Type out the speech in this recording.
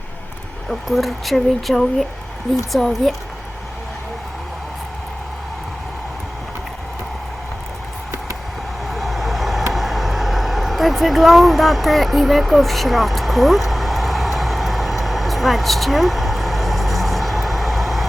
O kurczę, widzowie. Tak wygląda te Iveco w środku. Zobaczcie.